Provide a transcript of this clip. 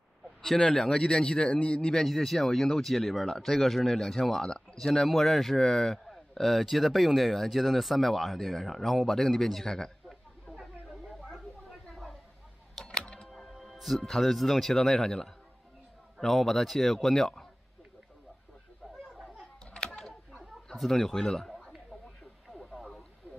现在两个继电器的逆变器的线我已经都接里边了，这个是那2000瓦的，现在默认是接在备用电源，接在那300瓦上电源上。然后我把这个逆变器开开，它就自动切到那上去了。然后我把它关掉，它自动就回来了。